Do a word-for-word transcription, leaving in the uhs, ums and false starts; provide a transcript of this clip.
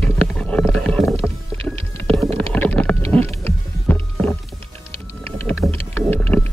(no speech)